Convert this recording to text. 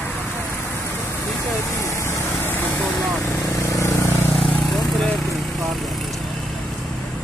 ٹھیک ہے جی۔